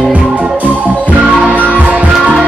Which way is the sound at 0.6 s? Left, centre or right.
Right.